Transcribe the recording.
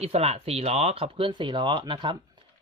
อิสระ4ล้อขับเคลื่อน4ล้อนะครับ